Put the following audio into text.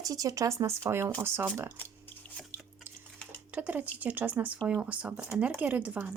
Tracicie czas na swoją osobę? Czy tracicie czas na swoją osobę? Energia rydwana.